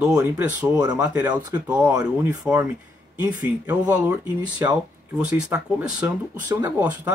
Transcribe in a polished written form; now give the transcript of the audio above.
Impressora, material de escritório, uniforme, enfim, é o valor inicial que você está começando o seu negócio, tá?